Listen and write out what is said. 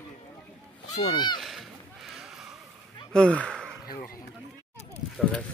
So guys.